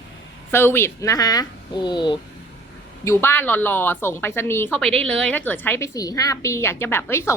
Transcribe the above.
Service นะคะโอ้ อยู่บ้านหล่อๆ ส่งไปรษณีย์เข้าไปได้เลย ถ้าเกิดใช้ไป4-5 ปี อยากจะแบบเอ้ยส่ง